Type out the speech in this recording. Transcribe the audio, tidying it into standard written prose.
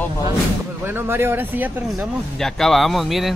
Pues bueno, Mario, ahora sí ya terminamos. Ya acabamos, miren.